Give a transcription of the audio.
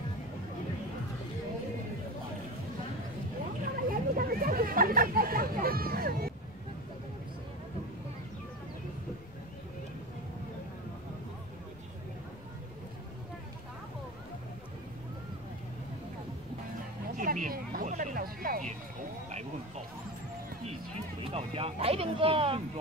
见面握手、点头来问候。疫区回到家，来，斌哥。